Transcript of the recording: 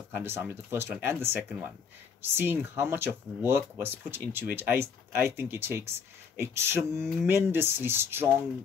Kandasami, the first one and the second one, seeing how much of work was put into it, I think it takes a tremendously strong